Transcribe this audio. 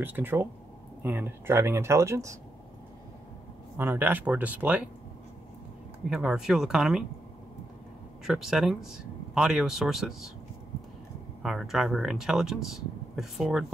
Cruise control and driving intelligence. On our dashboard display, we have our fuel economy, trip settings, audio sources, our driver intelligence with forward.